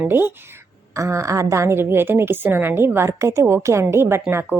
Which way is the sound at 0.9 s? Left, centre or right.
Right.